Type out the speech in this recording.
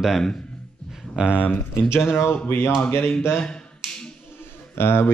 Them. In general, we are getting there.